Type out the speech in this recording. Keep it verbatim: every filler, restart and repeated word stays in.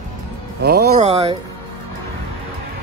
All right.